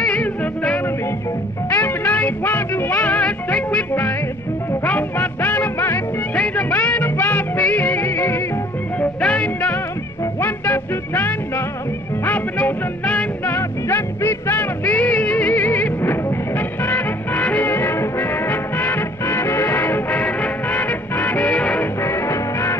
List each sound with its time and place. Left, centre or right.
0.0 s music: centre
2.0 s music: left
9.0 s music: centre
13.5 s music: left
14.9 s music: centre
22.0 s music: left